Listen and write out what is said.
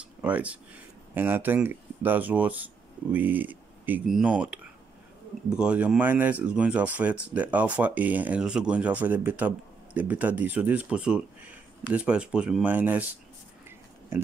Right? And I think that's what we ignored, because your minus is going to affect the alpha A and it's also going to affect the beta D. So this part is supposed to be minus, and